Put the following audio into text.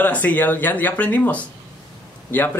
Ahora sí, ya aprendimos. Ya.